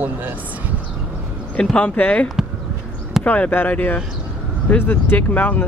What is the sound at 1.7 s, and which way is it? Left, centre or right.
Speech, left.